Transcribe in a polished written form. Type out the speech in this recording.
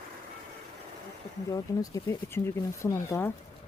Evet, bakın gördüğünüz gibi 3. günün sonunda.